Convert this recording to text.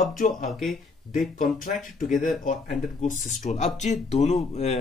अब जो आके they contract together और अंडरगो सिस्टोल। अब ये दोनों